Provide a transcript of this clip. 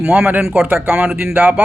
মোহামেডান কর্তা কামারুদ্দিন দাপা।